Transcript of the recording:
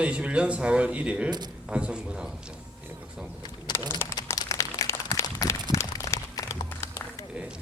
2021년 4월 1일 안성문화광장. 예, 박수 한번 부탁드립니다. 예.